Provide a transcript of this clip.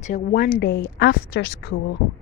Till one day after school,